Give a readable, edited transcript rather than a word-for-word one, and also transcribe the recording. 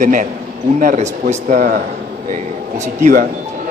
Tener una respuesta positiva.